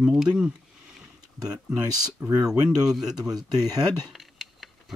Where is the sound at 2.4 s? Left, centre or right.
Centre.